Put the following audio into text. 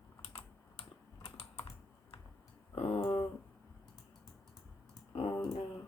Oh no.